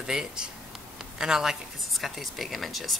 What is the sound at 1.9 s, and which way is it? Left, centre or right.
Speech, centre.